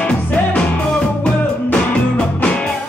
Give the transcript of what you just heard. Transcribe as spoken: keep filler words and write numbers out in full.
Searching for a world, now we're up and down.